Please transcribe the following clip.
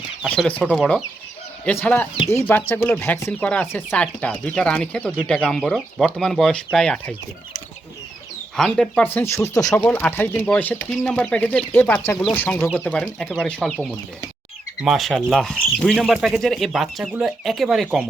আসলে ছোট বড়। এছাড়া এই বাচ্চাগুলোর ভ্যাকসিন করা আছে 4টা, 2টা রানীক্ষেত ও 2টা গাম্বরো। বর্তমান বয়স প্রায় 28 দিন। 100% সুস্থ সবল 28 দিন বয়সে 3 নম্বর প্যাকেজের এ বাচ্চাগুলো সংগ্রহ করতে পারেন একেবারে স্বল্প মূল্যে। মাশাল্লাহ, 2 নম্বর প্যাকেজের এই বাচ্চাগুলো একেবারে কম।